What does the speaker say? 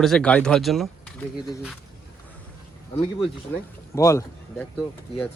পড়েছে গাড়ি ধোয়ার জন্য। দেখি দেখি, আমি কি বলছি শুনে। বল। দেখ তো কি আছে।